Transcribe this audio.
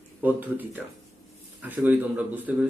পদ্ধতিটা। আশা করি তোমরা বুঝতে পেরেছো।